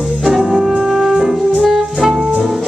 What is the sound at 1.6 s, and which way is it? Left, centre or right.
Music, centre.